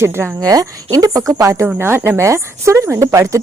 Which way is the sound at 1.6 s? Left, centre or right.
Right.